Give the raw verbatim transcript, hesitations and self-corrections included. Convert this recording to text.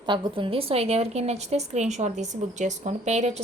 తగ్గుతుంది. సో ఇది ఎవరికి నచ్చితే స్క్రీన్ షాట్ తీసి బుక్ చేసుకోండి. పేరు వచ్చి.